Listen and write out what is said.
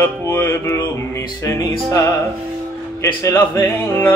Pueblo mi ceniza, que se la den.